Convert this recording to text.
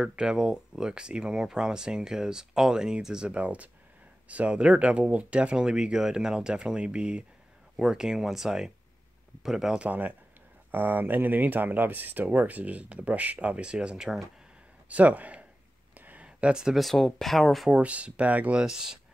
Dirt Devil looks even more promising because all it needs is a belt. So the Dirt Devil will definitely be good, and that'll definitely be working once I put a belt on it. And in the meantime, it obviously still works. It just, the brush obviously doesn't turn. So that's the Bissell Powerforce Bagless.